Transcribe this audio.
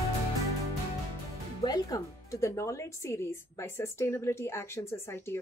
Welcome to the Knowledge Series by Sustainability Action Society.